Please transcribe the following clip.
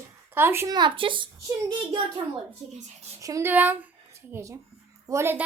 Tamam, şimdi ne yapacağız? Şimdi Görkem voley çekecek. Şimdi ben çekeceğim. Voley.